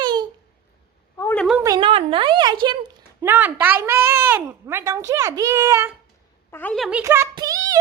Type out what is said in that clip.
เอาเลยมึงไปนอนไหนไอ้ชิม นอนตายแม่นไม่ต้องเชื่อเบียร์ ตายแล้วมีครับพี่